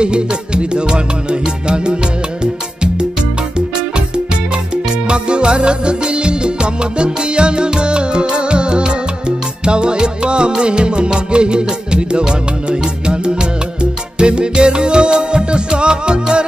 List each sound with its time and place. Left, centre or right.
0.0 s music: right
5.0 s music: right